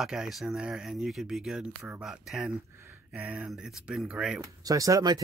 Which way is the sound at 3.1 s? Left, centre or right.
Centre.